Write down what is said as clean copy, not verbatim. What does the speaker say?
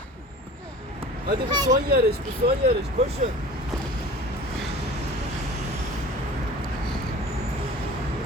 Hadi bu son yarış, bu son yarış. Koşun.